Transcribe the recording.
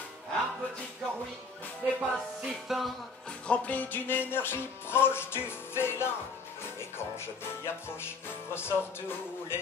Un petit corps, oui, mais pas si fin, rempli d'une énergie proche du félin. Et quand je m'y approche, ressort tous les